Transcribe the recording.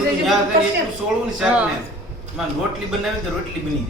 ત્યાં એટલું સોળવું ને શાકને, એમાં રોટલી બનાવી તો રોટલી બની.